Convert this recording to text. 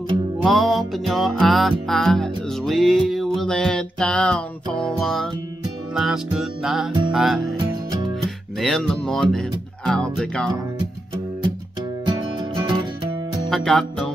Open your eyes, we will lay down for one last good night. And in the morning I'll be gone. I got no